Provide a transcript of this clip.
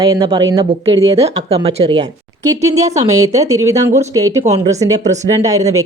എന്ന് പറയുന്ന ബുക്ക് എഴുതിയത് അക്കമ്മ ചെറിയാൻ. ക്വിറ്റ് ഇന്ത്യ സമയത്ത് തിരുവിതാംകൂർ സ്റ്റേറ്റ് കോൺഗ്രസിന്റെ പ്രസിഡന്റായിരുന്ന